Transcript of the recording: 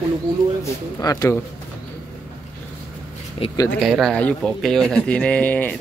Kulu-kulu ya boke. Aduh. Iku digawe rayu boke yo dadine.